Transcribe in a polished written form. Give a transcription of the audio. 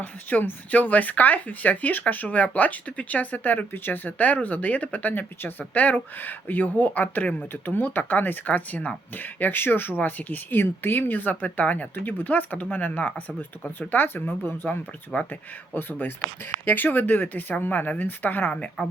В цьому весь кайф і вся фішка, що ви оплачуєте під час етеру, задаєте питання під час етеру, його отримуєте. Тому така низька ціна. Якщо ж у вас якісь інтимні запитання, тоді, будь ласка, до мене на особисту консультацію, ми будемо з вами працювати особисто. Якщо ви дивитеся в мене в інстаграмі.